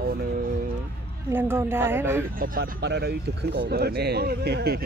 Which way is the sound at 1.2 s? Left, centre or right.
Centre.